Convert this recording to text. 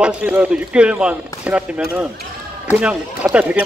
하시더라도 6개월만 지나시면은 그냥 갖다 대게.